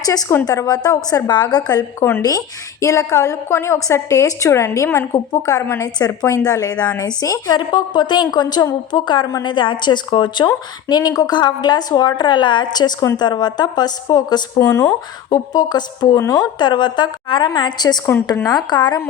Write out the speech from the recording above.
చేసుకున్న తర్వాత ఒకసారి బాగా కలుపుకోండి. ఇలా కలుపుకొని ఒకసారి టేస్ట్ చూడండి, మనకు ఉప్పు కారం అనేది సరిపోయిందా లేదా అనేసి. సరిపోకపోతే ఇంకొంచెం ఉప్పు కారం అనేది యాడ్ చేసుకోవచ్చు. నేను ఇంకొక half glass water అలా యాడ్ చేసుకున్న తర్వాత పసుపు ఒక స్పూను, ఉప్పు ఒక స్పూను, తర్వాత కారం యాడ్ చేసుకుంటున్నా. కారం.